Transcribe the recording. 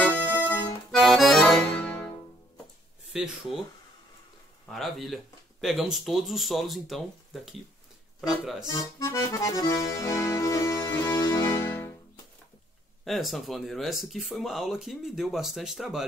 Fechou. Maravilha. Pegamos todos os solos então daqui para trás. É, sanfoneiro, essa aqui foi uma aula que me deu bastante trabalho.